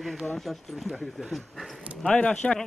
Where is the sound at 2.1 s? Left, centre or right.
Left.